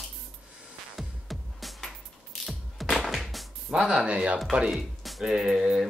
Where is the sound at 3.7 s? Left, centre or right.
Right.